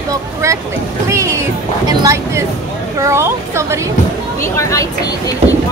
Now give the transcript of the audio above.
Spelled correctly. Please, and like this girl, somebody. Britney.